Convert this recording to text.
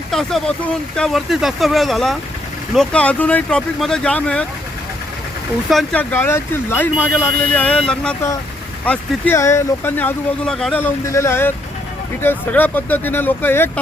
तासापासून त्यावरती जास्त वेळ झाला. लोक अजूनही ट्रॉफिकमध्ये जाम आहेत. उसांच्या गाड्यांची लाईन मागे लागलेली आहे. लग्नाचा हा स्थिती आहे. लोकांनी आजूबाजूला गाड्या लावून दिलेल्या आहेत. इथे सगळ्या पद्धतीने लोक एक.